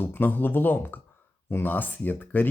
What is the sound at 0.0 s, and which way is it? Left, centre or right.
Speech, left.